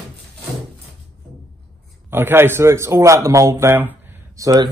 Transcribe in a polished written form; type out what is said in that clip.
Okay, so it's all out the mould now. So it's